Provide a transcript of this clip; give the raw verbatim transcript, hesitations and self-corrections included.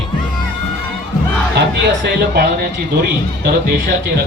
हाती असेल पाळण्याची दोरी तर देशाचे.